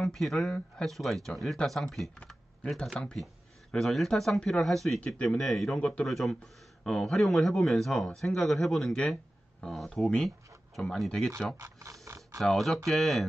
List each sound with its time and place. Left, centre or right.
0.0 s speech: centre
5.0 s speech: centre
5.4 s speech: centre
5.8 s speech: centre
6.0 s speech: centre
11.6 s a sound: right
12.4 s speech: centre